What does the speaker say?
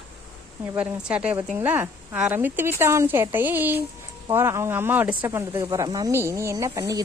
இங்கே பாருங்க சேட்டையை பார்த்தீங்களா? ஆரம்பித்து விட்டான் சேட்டையை. போகிறான் அவங்க அம்மாவை டிஸ்டர்ப் பண்ணுறதுக்கு போகிறான். மம்மி நீ என்ன பண்ணிக்கிட்டு?